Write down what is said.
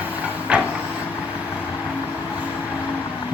(no speech)